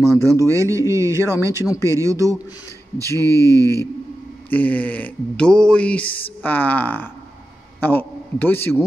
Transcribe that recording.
Mandando ele, e geralmente num período de 2 a 2 segundos.